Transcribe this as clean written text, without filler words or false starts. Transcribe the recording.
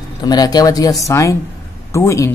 तो मेरा क्या बच गया, साइन 2।